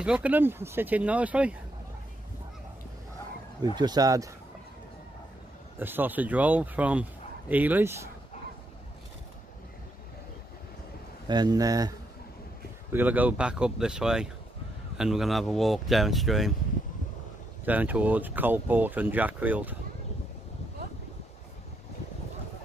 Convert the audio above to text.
Look at them, sitting nicely. We've just had a sausage roll from Ely's, and we're going to go back up this way and we're going to have a walk downstream, down towards Coalport and Jackfield.